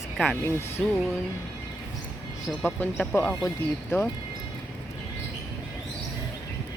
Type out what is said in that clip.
Coming soon. So, papunta po ako dito.